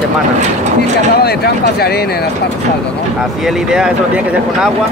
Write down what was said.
Semana. Sí, se hablaba de trampas de arena en las partes altas, ¿no? Así es la idea, eso tiene que ser con agua.